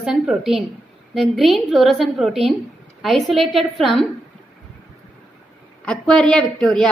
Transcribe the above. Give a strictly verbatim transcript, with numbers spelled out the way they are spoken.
Protein. The green fluorescent protein isolated from Aequorea victoria.